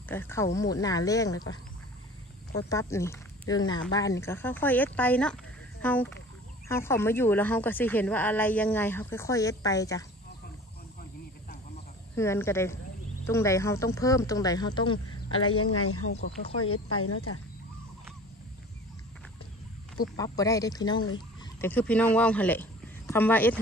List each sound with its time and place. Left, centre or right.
0.1 s speech: centre
2.7 s speech: centre
12.2 s speech: centre
15.3 s speech: left
20.0 s a woman's voice: centre